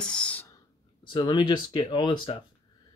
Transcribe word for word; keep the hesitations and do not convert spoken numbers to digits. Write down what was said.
So let me just get all this stuff.